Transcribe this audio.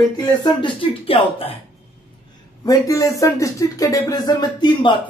Ventilation district क्या होता है? वेंटिलेशन डिस्ट्रिक्ट के डेफिनेशन में तीन बात।